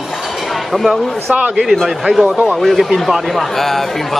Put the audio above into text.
咁樣30幾年嚟睇過多華會嘅變化點啊？變化。